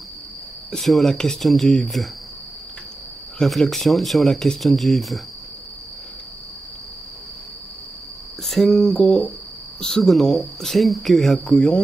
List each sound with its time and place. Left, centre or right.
0.7 s speech: centre
3.3 s speech: centre
8.5 s speech: centre
11.5 s speech: centre